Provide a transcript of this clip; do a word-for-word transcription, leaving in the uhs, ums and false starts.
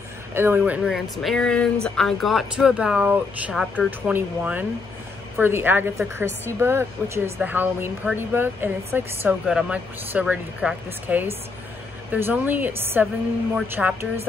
And then we went and ran some errands. I got to about chapter twenty-one for the Agatha Christie book, which is the Halloween party book, and it's like so good. I'm like so ready to crack this case. There's only seven more chapters.